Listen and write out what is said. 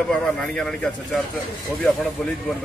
हमार नानक्या नानक्या छचार छ, वो भी आपण बोली बोल।